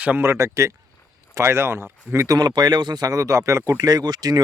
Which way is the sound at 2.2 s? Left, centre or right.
Right.